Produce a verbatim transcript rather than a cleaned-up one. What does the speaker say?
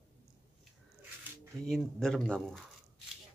이 느릅나무.